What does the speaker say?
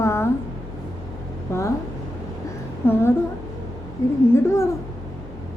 വാ വാ വാടാ, ഇങ്ങോട്ട് വാടാ.